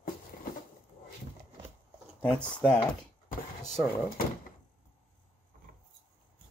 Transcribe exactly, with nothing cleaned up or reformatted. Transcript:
That's that. Tesoro.